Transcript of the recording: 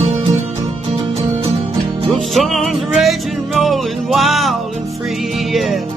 The storm's raging, rolling wild and free, yeah.